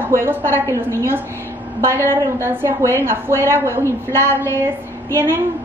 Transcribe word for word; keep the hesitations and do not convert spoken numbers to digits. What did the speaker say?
Juegos para que los niños, valga la redundancia, jueguen afuera, juegos inflables. Tienen.